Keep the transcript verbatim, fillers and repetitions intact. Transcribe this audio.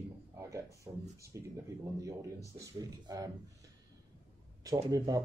I get from speaking to people in the audience this week. Um, talk to me about